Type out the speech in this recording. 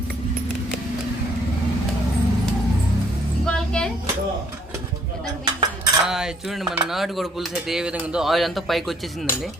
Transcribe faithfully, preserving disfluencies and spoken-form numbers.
చూడండి మన నాటుకోడి పులుసు అయితే ఏ విధంగా ఉందో, ఆయిల్ అంతా పైకి వచ్చేసిందండి.